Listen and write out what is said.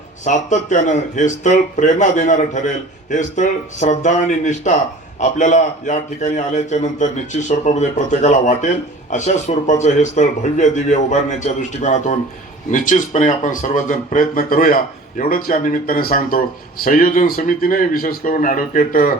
सातत्यानं हे स्थळ प्रेरणा देणारं ठरेल. हे स्थळ श्रद्धा आणि निष्ठा आपल्याला या ठिकाणी आल्याच्या नंतर निश्चित स्वरूपामध्ये प्रत्येकाला वाटेल. अशा स्वरूपाचं हे स्थळ भव्य दिव्य उभारण्याच्या दृष्टिकोनातून निश्चितपणे आपण सर्वजण प्रयत्न करूया, एवढंच या निमित्ताने सांगतो. संयोजन समितीने विशेष करून ॲडव्होकेट.